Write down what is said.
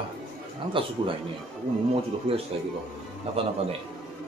なんか少ないね。ここももうちょっと増やしたいけど、なかなかね。